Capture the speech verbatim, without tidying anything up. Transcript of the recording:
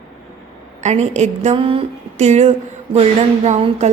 आणि एकदम तीळ golden brown colour.